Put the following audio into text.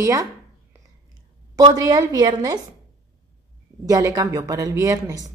¿Podría el viernes? Ya le cambió para el viernes.